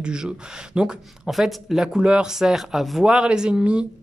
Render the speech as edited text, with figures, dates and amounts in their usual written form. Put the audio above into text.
Du jeu. Donc en fait, la couleur sert à voir les ennemis.